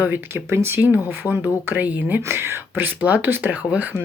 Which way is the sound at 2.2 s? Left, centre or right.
Right.